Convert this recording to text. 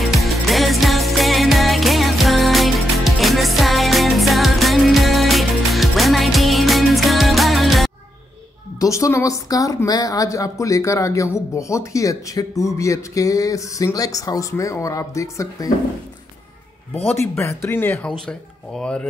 There's nothing I can't find in the silence of the night when my demons come alive. दोस्तों नमस्कार, मैं आज आपको लेकर आ गया हूँ बहुत ही अच्छे 2 BHK singlex house में और आप देख सकते हैं बहुत ही बेहतरीन ये हाउस है। और